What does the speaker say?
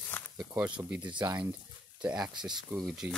The course will be designed to access Schoology.